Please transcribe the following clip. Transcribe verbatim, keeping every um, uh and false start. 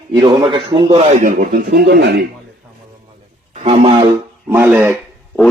এরকম একটা সুন্দর আয়োজন করছেন, সুন্দর নারী কামাল মালেক।